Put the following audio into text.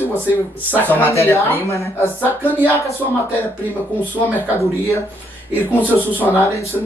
Você Sua matéria-prima, né? Sacanear com a sua matéria-prima, com sua mercadoria e com seus funcionários, isso.